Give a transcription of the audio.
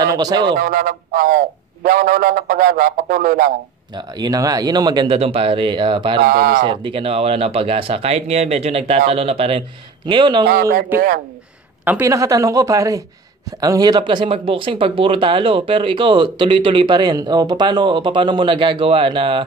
Tanong ko sa'yo. Hindi ako nawala ng pag-asa, patuloy lang. Yun na nga, yun ang maganda doon pare, parang Benicer, di ka nawawala ng pag-asa. Kahit ngayon medyo nagtatalo na pa rin. Ngayon, ang pinakatanong ko pare, ang hirap kasi magboxing pag puro talo, pero ikaw tuloy-tuloy pa rin. O paano mo nagagawa na